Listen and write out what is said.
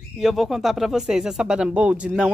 E eu vou contar pra vocês, essa Barambold não